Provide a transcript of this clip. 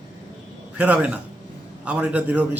ফেরাবে না। আমার এটা দৃঢ়।